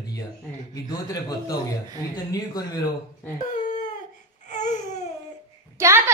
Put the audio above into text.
दिया। ये दो तेरे पत्ता हो गया, ये तो न्यू कौन मेरो। क्या?